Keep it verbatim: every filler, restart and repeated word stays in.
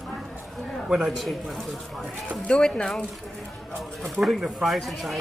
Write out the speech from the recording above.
When I take my first bite. Do it now. I'm putting the fries inside.